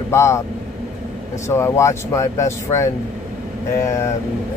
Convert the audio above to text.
Bob. And so I watched my best friend and